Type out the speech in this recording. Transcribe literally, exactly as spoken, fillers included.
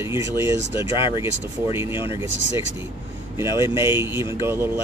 It usually is the driver gets the forty and the owner gets the sixty. You know, it may even go a little